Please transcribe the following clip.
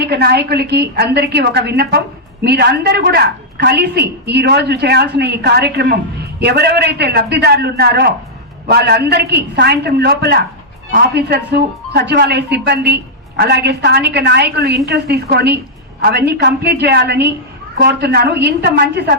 నాయకులకి అందరికీ ఒక విన్నపం, మీరందరూ కూడా కలిసి ఈ రోజు చేయాల్సిన ఈ కార్యక్రమం ఎవరెవరైతే లబ్ధిదారులు ఉన్నారో వాళ్ళందరికీ సాయంత్రం లోపల ఆఫీసర్సు, సచివాలయ సిబ్బంది, అలాగే స్థానిక నాయకులు ఇంట్రెస్ట్ తీసుకొని అవన్నీ కంప్లీట్ చేయాలని కోరుతున్నాను. ఇంత మంచి.